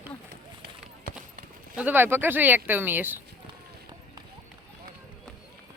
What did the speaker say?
Ну давай, покажи, як ти вмієш.